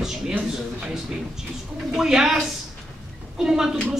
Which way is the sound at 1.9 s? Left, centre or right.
Centre.